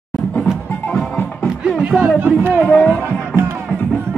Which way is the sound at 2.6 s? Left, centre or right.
Centre.